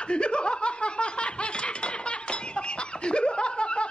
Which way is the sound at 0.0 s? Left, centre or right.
Left.